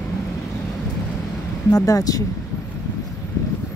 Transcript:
На даче.